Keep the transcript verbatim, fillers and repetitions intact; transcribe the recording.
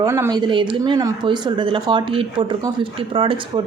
நம்ம இதில் எதுலையுமே நம்ம பொய் சொல்கிறதில்ல. ஃபார்ட்டி எயிட் போட்டிருக்கோம், ஃபிஃப்டி ப்ராடக்ட்ஸ் போட்டு.